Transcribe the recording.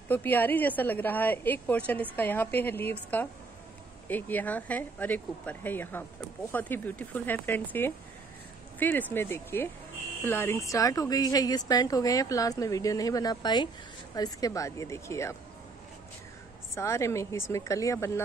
टोपियारी जैसा लग रहा है। एक पोर्शन इसका यहाँ पे है लीव्स का, एक यहाँ है और एक ऊपर है यहाँ पर। बहुत ही ब्यूटीफुल है फ्रेंड्स ये। फिर इसमें देखिए फ्लावरिंग स्टार्ट हो गई है, ये स्पेंट हो गए हैं फ्लावर्स, में वीडियो नहीं बना पाई। और इसके बाद ये देखिए आप सारे में ही इसमें कलियां बनना।